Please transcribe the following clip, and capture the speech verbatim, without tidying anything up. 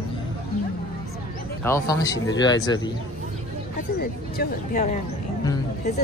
嗯，然后方形的就在这里。它这个就很漂亮。嗯。可是。